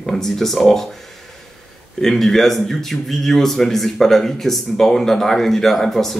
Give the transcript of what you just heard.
Man sieht es auch in diversen YouTube-Videos, wenn die sich Batteriekisten bauen, dann nageln die da einfach so